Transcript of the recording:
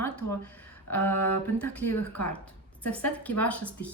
Багато пентаклієвих карт. Це все-таки ваша стихія.